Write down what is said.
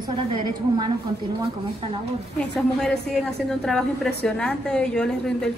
De derechos humanos continúan con esta labor. Esas mujeres siguen haciendo un trabajo impresionante. Yo les rindo el